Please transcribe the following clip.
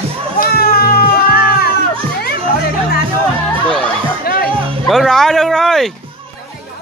Được rồi, được rồi.